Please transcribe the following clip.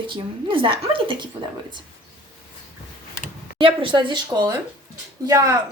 Такі, не знаю, мені такі подобаються. Я прийшла зі школи. Я